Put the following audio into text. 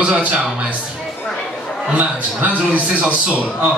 Cosa facciamo, maestro? Un angelo disteso al sole. Oh.